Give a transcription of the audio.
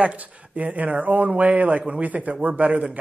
In our own way, like when we think that we're better than